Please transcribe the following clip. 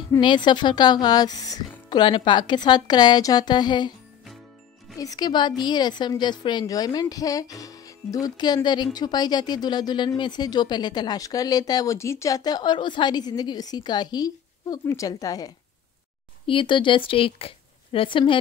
नए सफ़र का आगाज़ कुरान पाक के साथ कराया जाता है। इसके बाद ये रस्म just for enjoyment है। दूध के अंदर रिंग छुपाई जाती है, दूल्हा दुल्हन में से जो पहले तलाश कर लेता है वो जीत जाता है और वो सारी ज़िंदगी उसी का ही हुक्म चलता है। ये तो जस्ट एक रस्म है।